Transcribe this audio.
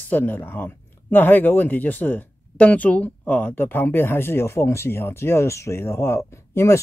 渗了啦哈。那还有一个问题就是灯珠啊的旁边还是有缝隙哈，只要有水的话，因为。